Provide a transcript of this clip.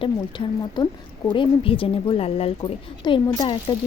মুইঠার মতন করে আমি ভেজে নেব লাল লাল করে। তো এর মধ্যে আরেকটা।